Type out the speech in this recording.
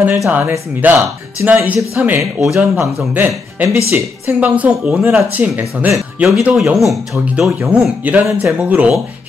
자아냈습니다. 지난 23일 오전 방송된 MBC 생방송 오늘 아침에서는 여기도 영웅 저기도 영웅이라는 제목으로